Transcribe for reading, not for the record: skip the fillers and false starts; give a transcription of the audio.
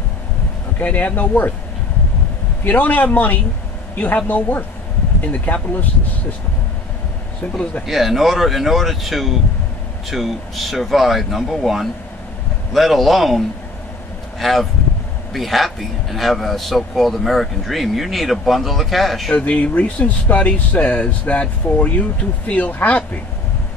Okay, they have no worth. If you don't have money, you have no worth in the capitalist system. Simple as that. Yeah, in order to survive, number one, let alone be happy and have a so-called American dream, you need a bundle of cash. The recent study says that for you to feel happy,